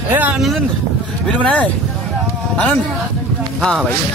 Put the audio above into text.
ए आनंद video बनाए आनंद। हाँ भाई।